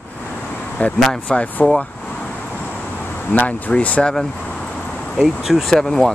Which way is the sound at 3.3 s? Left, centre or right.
Left.